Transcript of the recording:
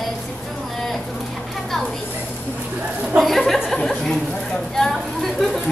집중을 좀 할까 우리? 주문할까? 여러분.